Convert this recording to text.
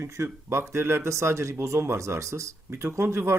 Çünkü bakterilerde sadece ribozom var zarsız. Mitokondri var.